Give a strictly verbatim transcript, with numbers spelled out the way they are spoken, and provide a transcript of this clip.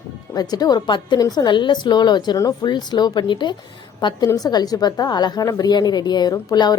வச்சுட்டு ஒரு பத்து நிமிஷம் நல்ல ஸ்லோவில் வச்சிடணும். ஃபுல் ஸ்லோ பண்ணிவிட்டு பத்து நிமிஷம் கழித்து பார்த்தா அழகான பிரியாணி ரெடி ஆயிரும். புலாவ்.